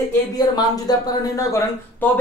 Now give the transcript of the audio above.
A B এর মান যদি আপনারা নির্ণয় করেন তবে।